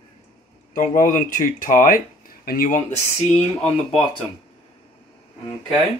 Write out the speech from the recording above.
Don't roll them too tight, and you want the seam on the bottom. Okay.